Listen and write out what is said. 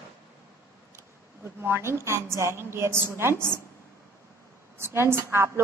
Good morning and Jai Hind dear students. Students, आप लोग।